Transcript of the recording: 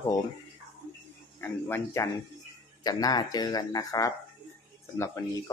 ผม งั้นวันจันทร์ จันทร์หน้าเจอกันนะครับ สำหรับวันนี้ก็